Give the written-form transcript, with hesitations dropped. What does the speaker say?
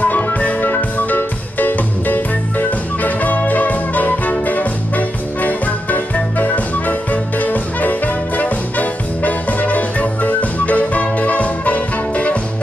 (no speech)